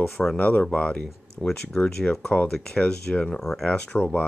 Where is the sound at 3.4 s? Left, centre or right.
Centre.